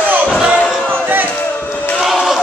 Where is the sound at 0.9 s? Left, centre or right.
Right.